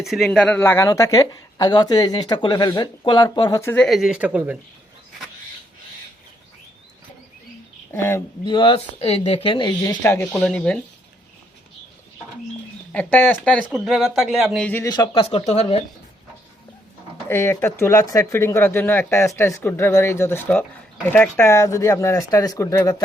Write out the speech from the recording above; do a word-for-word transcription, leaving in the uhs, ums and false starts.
Cylinder লাগানো থাকে, আগে হচ্ছে এই জিনিসটা খুলে ফেলবেন। খোলার পর হচ্ছে যে এই জিনিসটা খুলবেন। ভিউয়ার্স, এই দেখেন, এই জিনিসটা আগে খুলে নেবেন। একটা star screw driver থাকলে আপনি ইজিলি সব কাজ করতে পারবেন। এই একটা চুলার সেট ফিটিং করার জন্য একটা star screw driver এই যথেষ্ট। এটা একটা যদি আপনার star screw driver.